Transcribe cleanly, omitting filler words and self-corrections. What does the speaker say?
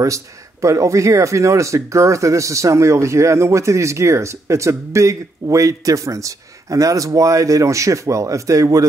But over here, if you notice the girth of this assembly over here and the width of these gears, it's a big weight difference. And that is why they don't shift well. If they would have